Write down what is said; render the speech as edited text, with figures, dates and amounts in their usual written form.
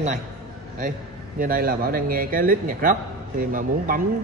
Này. Đây, như đây là Bảo đang nghe cái clip nhạc rock, thì mà muốn bấm.